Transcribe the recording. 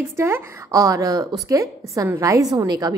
Fixed है और उसके सनराइज होने का भी।